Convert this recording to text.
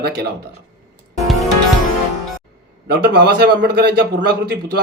केला होता. डॉक्टर बाबासाहेब आंबेडकर यांच्या पूर्णाकृती पुतळा.